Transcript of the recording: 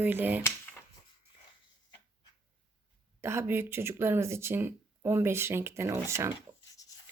Böyle daha büyük çocuklarımız için 15 renkten oluşan.